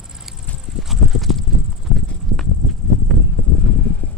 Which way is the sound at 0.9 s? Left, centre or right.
Centre.